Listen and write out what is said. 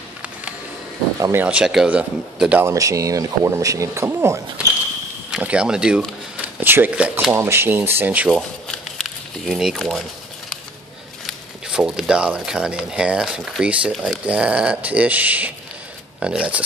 I mean, I'll check over the dollar machine and the quarter machine. Come on. Okay, I'm going to do a trick that Clawmachine Central, the unique one. You fold the dollar kind of in half and crease it like that-ish. I know that's a